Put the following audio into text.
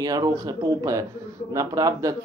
Ruchy pupy. Naprawdę.